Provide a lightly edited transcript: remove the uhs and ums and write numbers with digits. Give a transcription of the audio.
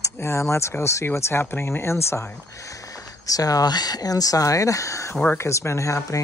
And let's go see what's happening inside. So inside, work has been happening.